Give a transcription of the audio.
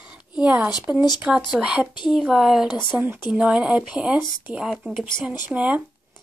Ja, ich bin nicht gerade so happy, weil das sind die neuen LPS. Die alten gibt's ja nicht mehr.